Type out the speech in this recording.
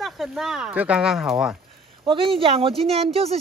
很呐。这刚刚好啊。我跟你讲，我今天就是。